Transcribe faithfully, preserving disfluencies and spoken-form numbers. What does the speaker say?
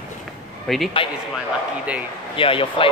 Ready? Flight is my lucky day. Yeah, your flight.